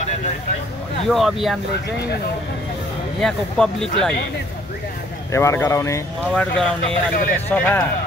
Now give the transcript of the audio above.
यो अभियानले चाहिँ यहाँको पब्लिकलाई एवार्ड गराउने, अलिकति सफा।